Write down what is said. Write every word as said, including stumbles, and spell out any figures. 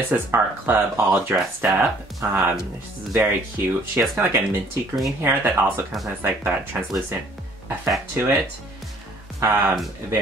This is Art Club all dressed up. Um, she's very cute. She has kind of like a minty green hair that also kind of has like that translucent effect to it. Um, very